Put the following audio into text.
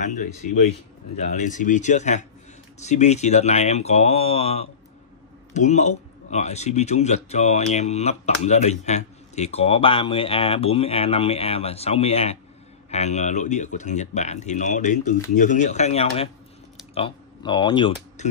Rồi CB, giờ lên CB trước ha. CB thì đợt này em có 4 mẫu loại CB chống giật cho anh em nắp tổng gia đình ha. Thì có 30A, 40A, 50A và 60A. Hàng nội địa của thằng Nhật Bản thì nó đến từ nhiều thương hiệu khác nhau ha. Đó, nó nhiều thương.